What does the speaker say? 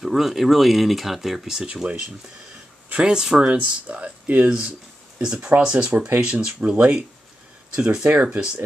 But really, really in any kind of therapy situation. Transference is the process where patients relate to their therapist.